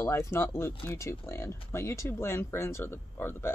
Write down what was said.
Life, not YouTube land. My YouTube land friends are the best.